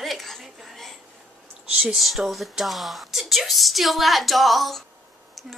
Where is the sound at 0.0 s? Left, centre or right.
Centre.